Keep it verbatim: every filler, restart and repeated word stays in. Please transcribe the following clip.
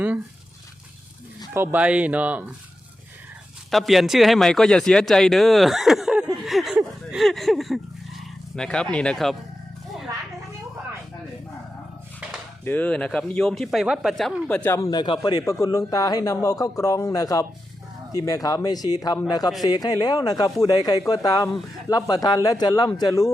พ่อใบเนาะ ถ้าเปลี่ยนชื่อให้ใหม่ก็อย่าเสียใจเด้อ นะครับนี่นะครับ เด้อนะครับนิยมที่ไปวัดประจำประจำนะครับพระเดชพระคุณหลวงตาให้นำเอาเข้ากรองนะครับ ที่แม่ขาวแม่ชีทำนะครับเสกให้แล้วนะครับ ผู้ใดใครก็ตามรับประทานแล้วจะร่ำจะรู้